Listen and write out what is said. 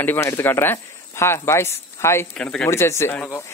கண்டிப்பா நான் எடுத்து காட்டுறேன். Hi boys, hi. முடிச்சாச்சு.